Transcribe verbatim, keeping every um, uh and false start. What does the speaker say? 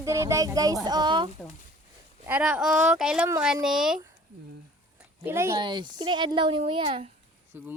Diri day guys oh. Ara oh, kailan mo ani? Mm. Pilay guys. Pilay adlaw nimo ya? Sugo.